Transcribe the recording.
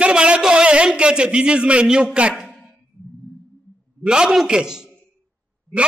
વાળા તો હવે એમ કે છે, "This is my new cut." Blog મૂકે છે.